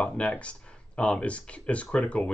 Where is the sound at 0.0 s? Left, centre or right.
Left.